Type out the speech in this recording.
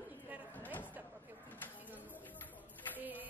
Un'intera foresta proprio qui vicino a noi. E